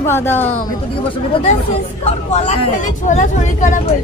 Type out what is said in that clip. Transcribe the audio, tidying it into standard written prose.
বাদাম। ওটা শেষ কর, কলা খেলে ছোলা শরীর খারাপ হয়ে।